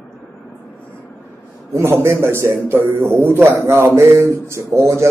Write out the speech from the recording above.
咁後尾咪成隊好多人噶，後尾個個。